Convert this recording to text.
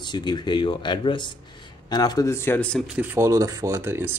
You give here your address, and after this you have to simply follow the further instructions.